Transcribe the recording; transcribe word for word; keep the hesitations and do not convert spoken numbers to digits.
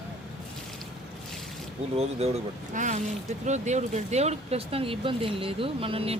పూలు రోజు దేవుడికి పెడుతుంది. ఆ, నేను ప్రతిరోజు దేవుడు దేవుడికి ప్రస్తుతానికి ఇబ్బంది ఏం లేదు. మనం నేను.